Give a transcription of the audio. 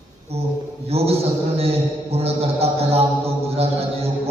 તો યોગ સત્રને પૂર્ણ કરતા પહેલા આમ તો ગુજરાત રાજ્ય યોગ.